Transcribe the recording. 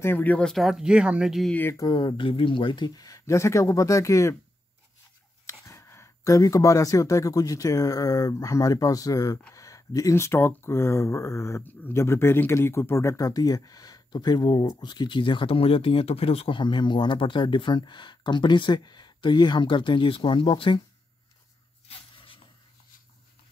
हैं वीडियो का स्टार्ट। ये हमने जी एक डिलीवरी मंगवाई थी। जैसा कि आपको पता है कि कभी कभार ऐसे होता है कि कुछ हमारे पास इन स्टॉक जब रिपेयरिंग के लिए कोई प्रोडक्ट आती है तो फिर वो उसकी चीज़ें ख़त्म हो जाती हैं, तो फिर उसको हमें मंगवाना पड़ता है डिफरेंट कंपनी से। तो ये हम करते हैं जी इसको अनबॉक्सिंग।